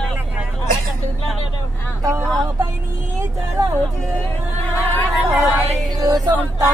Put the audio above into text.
จะถึงแล้วเร็ว ต่อไปนี้จะเล่าถึง คือส้มตำ